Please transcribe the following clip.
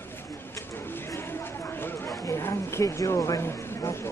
E anche i giovani.